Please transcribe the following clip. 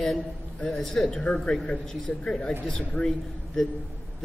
And I said, to her great credit, she said, great, I disagree that